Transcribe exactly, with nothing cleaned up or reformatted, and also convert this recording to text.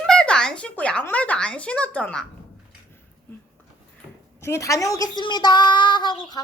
신발도 안 신고 양말도 안 신었잖아. 중이 다녀오겠습니다 하고 가.